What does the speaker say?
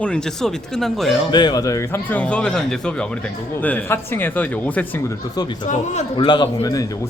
오늘 이제 수업이 끝난 거예요? 네, 맞아요. 여기 3층 수업에서는 이제 수업이 마무리된 거고 4층에서 이제 5세 친구들도 수업이 있어서 올라가 보면은 이제 5세.